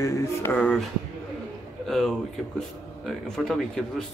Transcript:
Is our we can in front of we can.